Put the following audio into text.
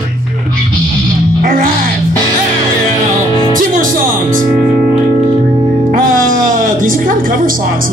All right. There we go. Two more songs. These are kind of cover songs.